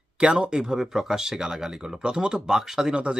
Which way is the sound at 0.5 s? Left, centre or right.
Right.